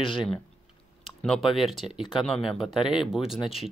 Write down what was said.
Режиме. Но поверьте, экономия батареи будет значительной.